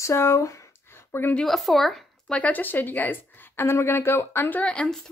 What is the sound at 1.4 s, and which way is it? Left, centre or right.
Speech, centre.